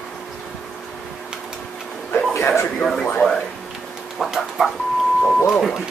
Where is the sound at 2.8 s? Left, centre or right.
Centre.